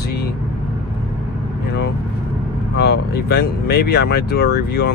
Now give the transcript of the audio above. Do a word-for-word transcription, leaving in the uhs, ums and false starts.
You know, uh, event. Maybe I might do a review on.